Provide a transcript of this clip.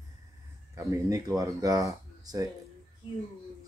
Kami ini keluarga.